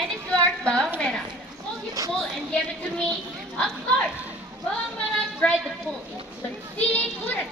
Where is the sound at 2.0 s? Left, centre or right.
Right.